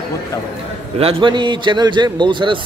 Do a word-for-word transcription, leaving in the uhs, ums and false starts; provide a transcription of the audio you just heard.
ગોતતા હોય. રાજબાની ચેનલ છે, બહુ સરસ.